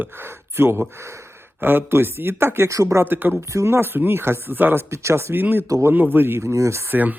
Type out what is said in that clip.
цього. Тобто, і так, якщо брати корупцію у нас, у них, а зараз під час війни, то воно вирівнює все.